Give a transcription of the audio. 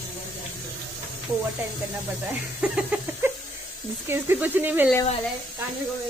Over time करना पड़ता है जिसके इसके कुछ नहीं मिलने वाला है खाने को।